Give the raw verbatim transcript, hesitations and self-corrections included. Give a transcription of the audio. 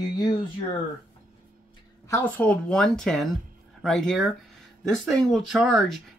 You use your household one ten right here. This thing will charge.